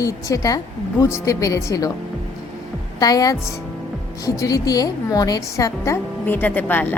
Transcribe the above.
ইচ্ছেটা বুঝতে পেরেছিল। তাই আজ খিচুড়ি দিয়ে মনের স্বাদটা মেটাতে পারলাম।